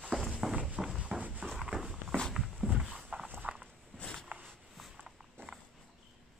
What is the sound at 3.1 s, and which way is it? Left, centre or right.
Walk, right.